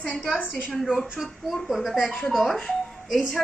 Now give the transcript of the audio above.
Centre, station road, Sodepur, Kolkata 110। এছাড়া।